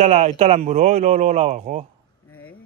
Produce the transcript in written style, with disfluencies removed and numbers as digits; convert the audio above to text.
Ahorita la miró y luego, luego la bajó.